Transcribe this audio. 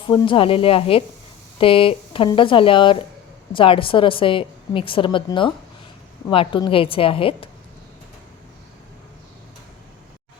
वाफवून झालेले आहेत. ते थंड झाल्यावर जाडसर असे मिक्सरमधनं वाटून घ्यायचे आहेत.